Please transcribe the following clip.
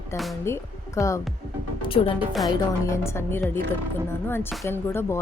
పెట్టానండి. ఒక చూడండి, ఫ్రైడ్ ఆనియన్స్ అన్నీ రెడీ పెట్టుకున్నాను. అండ్ చికెన్ కూడా.